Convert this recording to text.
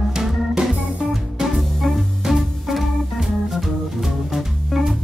(no speech)